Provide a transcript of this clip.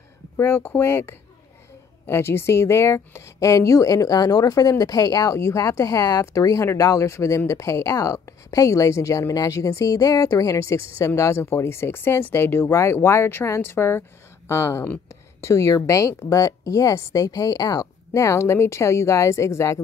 Real quick, as you see there. And in order for them to pay out, you have to have $300 for them to pay you, ladies and gentlemen. As you can see there, $367.46. They do wire transfer to your bank, but yes, they pay out. Now, let me tell you guys exactly.